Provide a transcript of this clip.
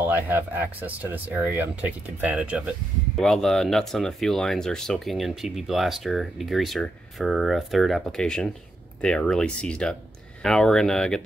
I have access to this area, I'm taking advantage of it. While the nuts on the fuel lines are soaking in PB Blaster degreaser for a third application, they are really seized up. Now we're gonna get